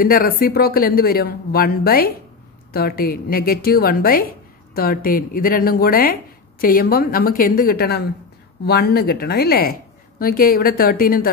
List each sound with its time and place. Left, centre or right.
0.0 s a woman's voice: left